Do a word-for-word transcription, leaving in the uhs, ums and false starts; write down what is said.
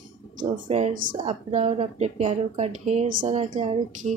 तो फ्रेंड्स, अपना और अपने प्यारों का ढेर सारा ख्याल रखिए।